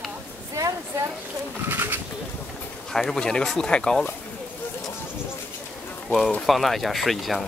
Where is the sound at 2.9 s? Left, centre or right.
Centre.